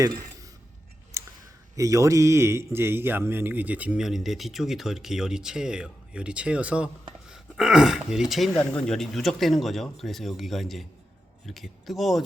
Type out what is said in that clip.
열이 이제 이게 앞면이고 이제 뒷면인데 뒤쪽이 더 이렇게 열이 채여요. 열이 채여서 열이 채인다는 건 열이 누적되는 거죠. 그래서 여기가 이제 이렇게 뜨거워.